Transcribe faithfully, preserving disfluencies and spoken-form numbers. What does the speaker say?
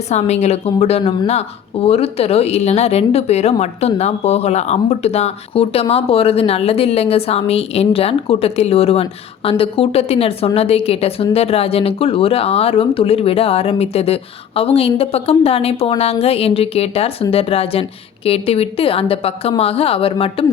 சாமிங்களை கும்பிடணும்னா ஒருத்தரோ இல்லைன்னா ரெண்டு பேரோ மட்டும்தான் போகலாம். அம்புட்டு தான். கூட்டமாக போகிறது நல்லது இல்லைங்க சாமி என்றான் கூட்டத்தில் ஒருவன். அந்த கூட்டத்தினர் சொன்னதை கேட்ட சுந்தர்ராஜனுக்குள் ஒரு ஆர்வம் துளிர்விட ஆரம்பித்தது. அவங்க இந்த பக்கம் தானே போனாங்க என்று கேட்டார் சுந்தர்ராஜன். கேட்டுவிட்டு அந்த பக்கமாக அவர் மட்டும்.